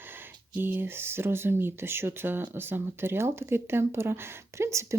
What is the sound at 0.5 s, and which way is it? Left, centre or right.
Speech, centre.